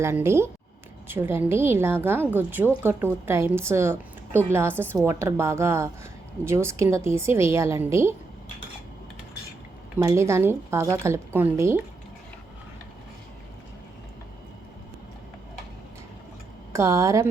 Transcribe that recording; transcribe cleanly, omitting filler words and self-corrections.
అండి. చూడండి, ఇలాగా గుజ్జు ఒక 2 times 2 glasses water బాగా జ్యూస్ కింద తీసి వేయాలండి. మళ్ళీ దాన్ని బాగా కలుపుకోండి. కారం.